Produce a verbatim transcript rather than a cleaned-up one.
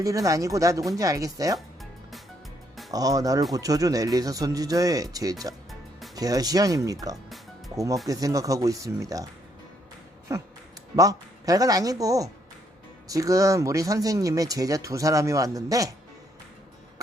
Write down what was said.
일은 아니고 나 누군지 알겠어요? 아, 나를 고쳐준 엘리사 선지자의 제자 게하시 아닙니까? 고맙게 생각하고 있습니다. 뭐 별건 아니고 지금 우리 선생님의 제자 두 사람이 왔는데.